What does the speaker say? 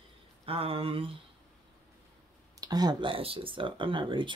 I have lashes, so I'm not really